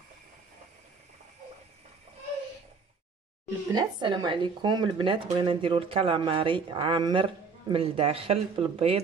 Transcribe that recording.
البنات السلام عليكم. البنات بغينا نديروا الكالاماري عامر من الداخل بالبيض.